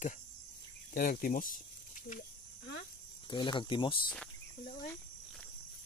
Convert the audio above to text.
Kaya kag timos? Wala. Ha? Kaya kag timos? Wala eh.